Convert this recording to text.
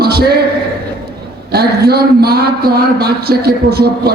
মাসে একজন মা তার বাচ্চাকে প্রসব করে।